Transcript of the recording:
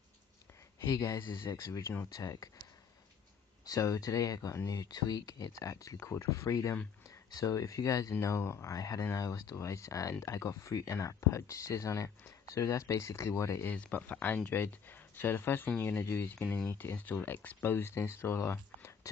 Hey guys, it's X Original Tech. So today I got a new tweak. It's actually called Freedom. So if you guys know, I had an iOS device and I got free in-app purchases on it. So that's basically what it is, but for Android. So the first thing you're going to do is you're going to need to install Xposed Installer.